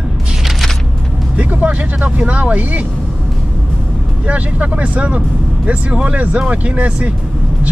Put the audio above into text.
Fica com a gente até o final aí. E a gente vai começando esse rolezão aqui nesse